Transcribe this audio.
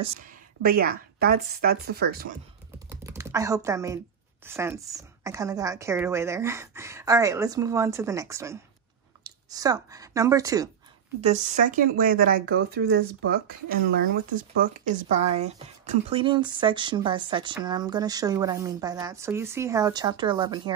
But yeah, that's the first one. I hope that made sense. I kind of got carried away there. All right, let's move on to the next one. So number two, the second way that I go through this book and learn with this book is by completing section by section. And I'm going to show you what I mean by that. So you see how chapter 11 here,